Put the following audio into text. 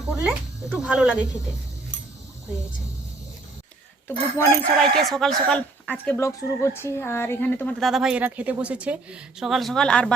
করলে একটু ভালো লাগে খেতে। হয়ে গেছে। তো গুড মর্নিং সবাইকে, সকাল সকাল আজকে ব্লগ শুরু করছি। আর এখানে তোমাদের দাদা ভাই এরা খেতে বসেছে সকাল সকাল। আর।